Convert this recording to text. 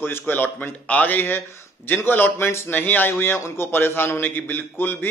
जिसको अलॉटमेंट आ गई है। जिनको अलॉटमेंट्स नहीं आई हुई हैं उनको परेशान होने की बिल्कुल भी